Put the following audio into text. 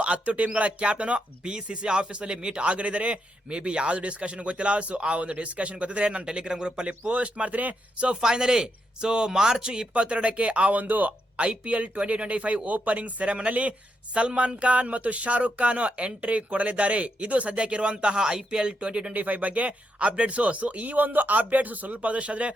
10 ಟೀಮ್ಗಳ captain BCCI office ಅಲ್ಲಿ meet ಆಗಲಿದ್ದಾರೆ. May be ಯಾವ್ದು discussion ಗೊತ್ತಿಲ್ಲ. ಸೊ ಆ ಒಂದು ಡಿಸ್ಕಷನ್ ಗೊತ್ತಿದ್ರೆ ನಾನು ಟೆಲಿಗ್ರಾಮ್ ಗ್ರೂಪ್ ಅಲ್ಲಿ ಪೋಸ್ಟ್ ಮಾಡ್ತೀನಿ. So finally March 22ಕ್ಕೆ ಆ ಒಂದು IPL 2025 opening ಸೆರೆಮನಿಯಲ್ಲಿ ಸಲ್ಮಾನ್ ಖಾನ್ ಮತ್ತು ಶಾರುಖ್ ಖಾನ್ ಎಂಟ್ರಿ ಕೊಡಲಿದ್ದಾರೆ. ಇದು ಸದ್ಯಕ್ಕೆ ಇರುವಂತಹ IPL 2025 ಬಗ್ಗೆ ಅಪ್ಡೇಟ್ಸ್. ಸೊ ಈ ಒಂದು ಅಪ್ಡೇಟ್ಸ್ ಸ್ವಲ್ಪ ಆದ್ರೆ.